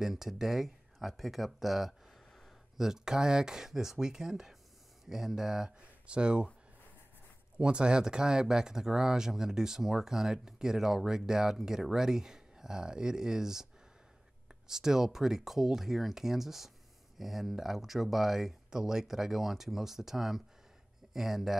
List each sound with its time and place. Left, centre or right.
0.0 s speech: centre
7.5 s speech: centre
14.7 s speech: centre